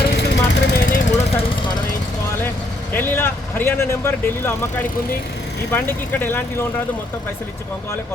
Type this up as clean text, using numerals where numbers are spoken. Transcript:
సర్వీసులు మాత్రమే అయినాయి, మూడో సర్వీస్ మనం వేయించుకోవాలి. ఢిల్లీలో హర్యానా నెంబర్, ఢిల్లీలో అమ్మకానికి ఉంది. ఈ బండికి ఇక్కడ ఎలాంటి లోన్ రాదు, మొత్తం పైసలు ఇచ్చి కొనుక్కోవాలి.